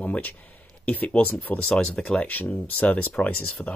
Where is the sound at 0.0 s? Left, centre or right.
Left.